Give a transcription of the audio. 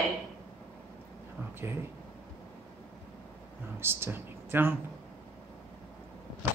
Okay, now it's turning down.